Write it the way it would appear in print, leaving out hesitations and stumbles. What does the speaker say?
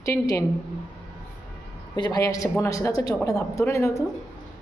Tin tin, ওই যে ভাই আসছে, বোন আসছে, দাও তো ওটা ধাপ তুলে নিয়ে দাও তো।